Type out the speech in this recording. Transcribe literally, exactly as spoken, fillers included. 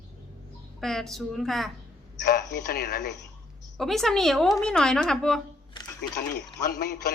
แปดศูนย์ค่ะ เออมีเท่านี้แหละเลข โอ้มีสำนีโอ้มีหน่อยเนาะค่ะปู มีเท่านี้มันไม่เท่า